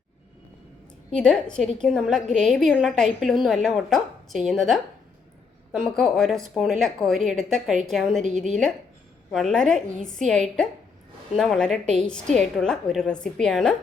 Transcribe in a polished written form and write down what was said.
ഇത് ശരിക്കും നമ്മൾ ഗ്രേവിയുള്ള ടൈപ്പിലൊന്നും അല്ല കേട്ടോ ചെയ്യുന്നത്. നമുക്ക് ഓരോ സ്പൂണിൽ കോരിയെടുത്ത് കഴിക്കാവുന്ന രീതിയിൽ വളരെ ഈസി ആയിട്ട് എന്നാൽ വളരെ ടേസ്റ്റി ആയിട്ടുള്ള ഒരു റെസിപ്പിയാണ്.